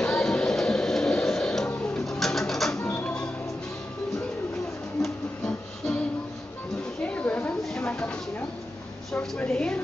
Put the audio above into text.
De gele bourbon in mijn cappuccino zorgt voor de heerlijke.